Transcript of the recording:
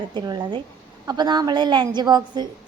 തരത്തിലുള്ളത്. അപ്പോൾ നമ്മൾ lunch box.